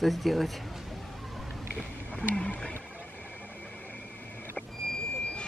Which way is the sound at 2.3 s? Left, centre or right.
Left.